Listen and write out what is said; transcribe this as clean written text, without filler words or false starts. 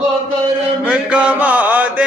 करम कमा।